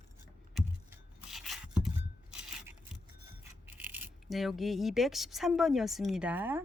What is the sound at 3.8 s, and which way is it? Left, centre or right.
A woman's voice, centre.